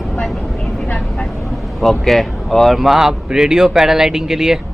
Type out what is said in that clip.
Okay, और माँ आप रेडी हो पैराग्लाइडिंग के लिए?